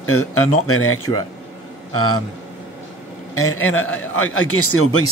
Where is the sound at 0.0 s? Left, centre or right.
Left.